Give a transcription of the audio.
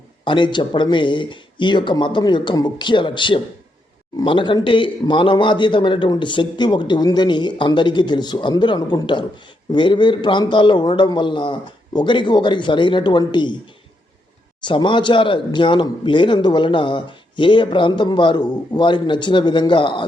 అనేది చెప్పడమే ఈ యొక్క మతం యొక్క ముఖ్య లక్ష్యం. మనకంటే మానవాతీతమైనటువంటి శక్తి ఒకటి ఉందని అందరికీ తెలుసు, అందరూ అనుకుంటారు. వేరు వేరు ప్రాంతాల్లో ఉండడం వలన ఒకరికి ఒకరికి సరైనటువంటి సమాచార జ్ఞానం లేనందువలన ఏ ఏ ప్రాంతం వారు వారికి నచ్చిన విధంగా.